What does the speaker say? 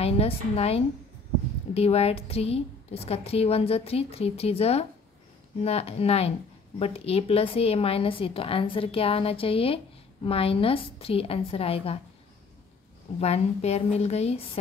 -9 divide 3, तो इसका 3 1 ज़ 3, 3 3 ज़ 9, but a plus a, a minus a, तो आंसर क्या आना चाहिए? -3 आंसर आएगा। वन पेयर मिल गई।